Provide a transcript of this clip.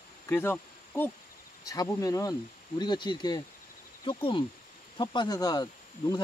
그래서 꼭 잡으면은 우리 같이 이렇게 조금 텃밭에서 농사.